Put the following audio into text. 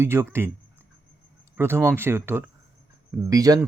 2 + 3। প্রথম অংশের উত্তর, বিজন।